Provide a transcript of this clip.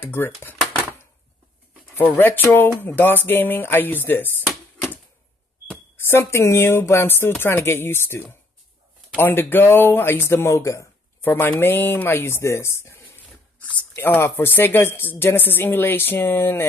The grip. For retro DOS gaming, I use this. Something new, but I'm still trying to get used to. On the go, I use the Moga. For my MAME, I use this. For Sega Genesis emulation.